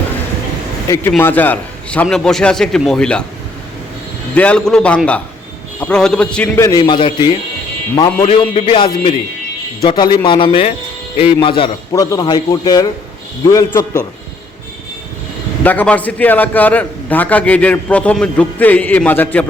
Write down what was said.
একটি মাজার, সামনে বসে আছে একটি মহিলা, দেয়ালগুলো ভাঙ্গা। আপনারা হয়তো চিনবেন এই মাজারটি, মা মরিয়ম বিবি আজমেরি জটালি মা নামে এই মাজার, পুরাতন হাইকোর্টের দোয়েল চত্বর, ঢাকা ভার্সিটি এলাকার ঢাকা গেটের প্রথম ঢুকতেই এই মাজারটি।